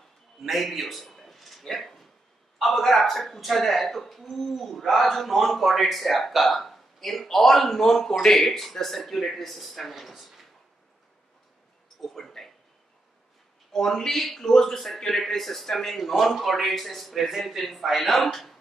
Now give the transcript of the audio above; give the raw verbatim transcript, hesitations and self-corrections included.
नहीं भी हो सकता है। अब अगर आपसे पूछा जाए तो पूरा जो नॉन कॉर्डेट्स है आपका, in all non chordates the circulatory system is open type. Only closed circulatory system in non-chordates is present in phylum.